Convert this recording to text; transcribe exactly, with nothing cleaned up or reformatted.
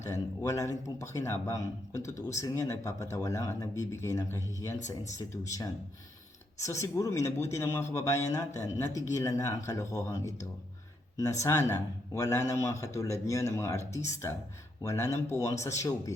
Wala rin pong pakinabang. Kung tutuusin nga, nagpapatawa lang at nagbibigay ng kahihiyan sa institution. So siguro minabuti ng mga kababayan natin na tigilan na ang kalokohang ito. Na sana wala nang mga katulad nyo ng mga artista, wala nang puwang sa showbiz.